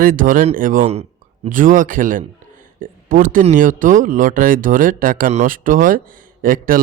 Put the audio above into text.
ধরেন এবং জুয়া খেলেন। প্রতিনিয়ত লটারি ধরে টাকা নষ্ট হয়। একটা।